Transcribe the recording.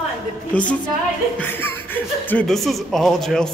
This is, dude, this is all jail.